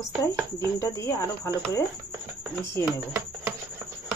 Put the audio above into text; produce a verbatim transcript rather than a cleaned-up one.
অবস্থায় ডিমটা দিয়ে আরও ভালো করে মিশিয়ে নেব।